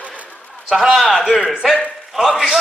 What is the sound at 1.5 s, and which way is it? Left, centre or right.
Speech, centre.